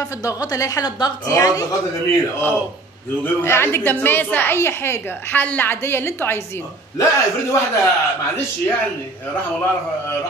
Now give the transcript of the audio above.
في الضغاطه اللي هي حاله ضغط يعني. الضغطه جميلة. عندك دماسه، اي حاجة، حله عادية اللي انتوا عايزينه. لا افرضي واحدة معلش يعني رحم الله.